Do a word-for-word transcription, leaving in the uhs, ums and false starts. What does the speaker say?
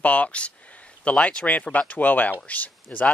Box. The lights ran for about twelve hours. As I